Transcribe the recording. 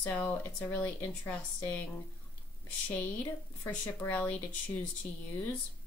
So it's a really interesting shade for Schiaparelli to choose to use.